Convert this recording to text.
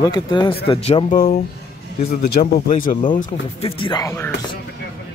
Look at this, the jumbo. These are the jumbo blazer lows going for $50.